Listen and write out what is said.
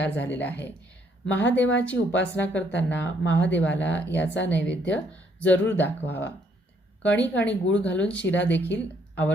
झालेला आहे. महादेवाची उपासना करताना महादेवाला याचा नैवेद्य जरूर दाखवावा. कणिक आणि गूळ घालून शिरा देखील.